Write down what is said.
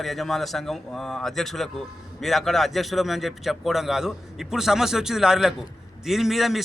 యజమానుల సంఘం అధ్యక్షులకు మీరు అక్కడ అధ్యక్షులు మేము చెప్పి చెప్పుకోవడం కాదు. ఇప్పుడు సమస్య వచ్చింది లారీలకు, దీని మీద మీ